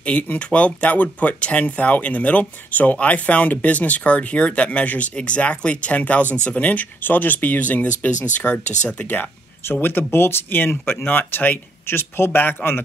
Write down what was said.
8 and 12. That would put 10 thou in the middle. So I found a business card here that measures exactly 10 thousandths of an inch. So I'll just be using this business card to set the gap. So with the bolts in but not tight, just pull back on the